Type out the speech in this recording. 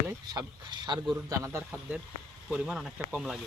ষাঁড় গরুর দানাদার খাদ্যের পরিমাণ অনেকটা কম লাগে।